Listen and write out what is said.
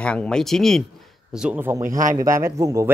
Hàng máy 9.000, sử dụng phòng 12 13 mét vuông đổ về.